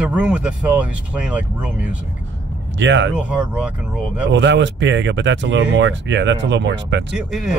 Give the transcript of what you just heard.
The room with the fellow who's playing like real music. Yeah. Real hard rock and roll. That was Piega, but that's a little more. Yeah, that's a little more expensive. It is.